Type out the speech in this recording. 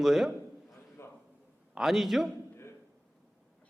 거예요? 아니죠?